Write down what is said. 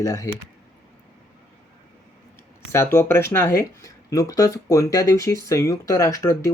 आहे. सातवा प्रश्न आहे, नुकतंच कोणत्या दिवशी संयुक्त राष्ट्र दिवस?